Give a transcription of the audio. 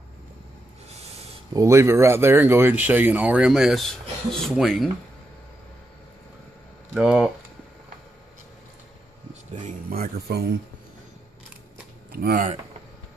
We'll leave it right there and go ahead and show you an RMS swing. Oh, this dang microphone. All right.